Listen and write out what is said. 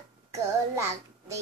格朗。